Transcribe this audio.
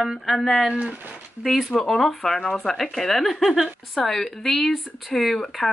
And then these were on offer and I was like, okay then. So these two